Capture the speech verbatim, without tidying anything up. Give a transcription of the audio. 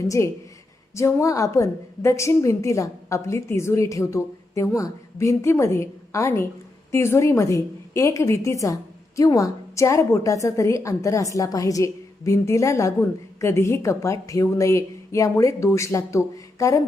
म्हणजे जेव्हा आपण दक्षिण भिंतीला आपली तिजोरी ठेवतो तेव्हा भिंतीमध्ये आणि तिजोरीमध्ये एक वितीचा किंवा चार बोटाचा तरी अंतर असला पाहिजे. भिंतीला लागून कधीही कपाट ठेवू नये, यामुळे दोष लागतो. कारण.